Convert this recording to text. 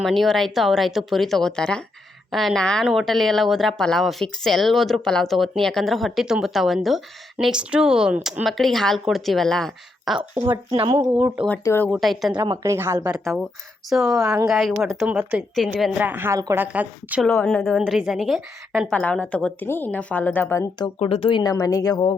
ಮನೆಯವ್ರಾಯ್ತು ಅವರಾಯ್ತು ಪೂರಿ ತೊಗೋತಾರೆ. ನಾನು ಹೋಟೆಲಿಗೆಲ್ಲ ಹೋದ್ರೆ ಪಲಾವ್ ಫಿಕ್ಸ್, ಎಲ್ಲಿ ಹೋದ್ರು ಪಲಾವ್ ತೊಗೋತೀನಿ. ಯಾಕಂದ್ರೆ ಹೊಟ್ಟೆ ತುಂಬುತ್ತೆ ಒಂದು. ನೆಕ್ಸ್ಟು ಮಕ್ಳಿಗೆ ಹಾಲು ಕೊಡ್ತೀವಲ್ಲ, ಹೊಟ್ಟೆ ನಮಗೆ ಊಟ ಹೊಟ್ಟೆ ಒಳಗೆ ಊಟ ಇತ್ತಂದ್ರೆ ಮಕ್ಳಿಗೆ ಹಾಲು ಬರ್ತಾವೆ. ಸೊ ಹಂಗಾಗಿ ಹೊಟ್ಟೆ ತುಂಬ ತಿಂದ್ವಿ ಅಂದ್ರೆ ಹಾಲು ಕೊಡಕ್ಕೆ ಚಲೋ ಅನ್ನೋದು ಒಂದು ರೀಸನಿಗೆ ನಾನು ಪಲಾವ್ನ ತೊಗೋತೀನಿ. ಇನ್ನು ಫಾಲೂದ ಬಂತು, ಕುಡಿದು ಇನ್ನು ಮನೆಗೆ ಹೋಗಿ.